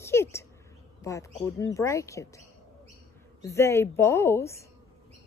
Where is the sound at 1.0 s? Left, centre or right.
Centre.